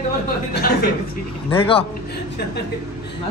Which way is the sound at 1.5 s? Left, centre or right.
Centre.